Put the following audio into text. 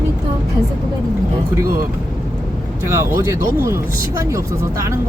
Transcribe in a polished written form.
단속 구간입니다. 그리고 제가 어제 너무 시간이 없어서 다른